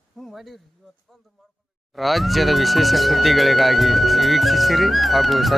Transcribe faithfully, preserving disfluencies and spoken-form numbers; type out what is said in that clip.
ಹ್ಞೂ, ಮಾಡೀವಿ, ಇವತ್ತು ಬಂದು ಮಾಡ್ಕೊಂಡು. ರಾಜ್ಯದ ವಿಶೇಷ ಸುದ್ದಿಗಳಿಗಾಗಿ ವೀಕ್ಷಿಸಿರಿ ಹಾಗೂ.